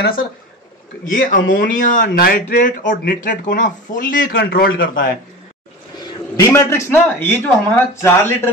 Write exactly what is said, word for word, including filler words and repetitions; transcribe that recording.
ना सर, ये ammonia, nitrate और निट्रेट को ना फुल्ली कंट्रोल करता है। डीमैट्रिक्स ना, ये जो हमारा चार लीटर।